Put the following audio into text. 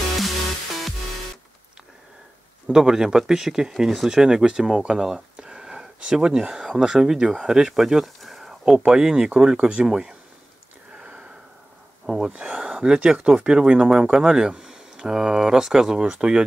Добрый день, подписчики и не случайные гости моего канала. Сегодня в нашем видео речь пойдет о поении кроликов зимой. Вот. Для тех, кто впервые на моем канале, рассказываю, что я